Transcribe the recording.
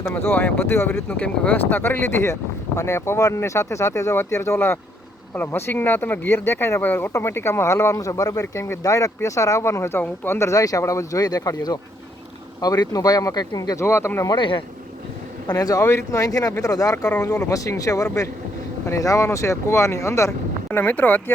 તમે જો અહીંયા બધું આવી રીતનું કેમ કે વ્યવસ્થા કરી લીધી છે. અને પવનની સાથે સાથે જો અત્યારે જો ઓલા ઓલા મશીનના તમે ગિયર દેખાય ને ભાઈ, ઓટોમેટિક આમાં હાલવાનું છે, બરાબર? કેમ કે ડાયરેક્ટ પ્રેશર આવવાનું છે, તો અંદર જાય છે. આપણે બધું જોઈએ, દેખાડીએ. જો આવી રીતનું ભાઈ આમાં કંઈક કેમ કે જોવા તમને મળે છે. અને જો આવી રીતનું અહીંથી ના મિત્રો દાર કરવાનું, જો ઓલું મશીન છે, બરાબર? અને જવાનું છે કુવાની અંદર. અને મિત્રો અત્યારે.